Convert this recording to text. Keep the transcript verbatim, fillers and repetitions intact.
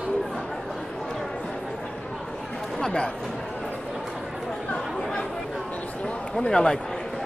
Not bad. One thing I like.